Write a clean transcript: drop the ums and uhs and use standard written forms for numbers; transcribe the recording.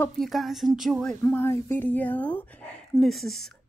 Hope you guys enjoyed my video. This is